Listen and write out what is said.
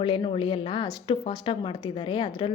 ಏನು ಉಳಿಯಲ್ಲ, ಅಷ್ಟು ಫಾಸ್ಟಾಗಿ ಮಾಡ್ತಿದ್ದಾರೆ. ಅದರಲ್ಲೂ.